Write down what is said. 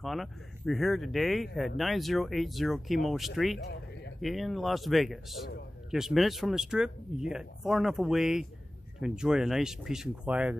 We're here today at 9080 Kimo Street in Las Vegas. Just minutes from the Strip, yet far enough away to enjoy a nice peace and quiet.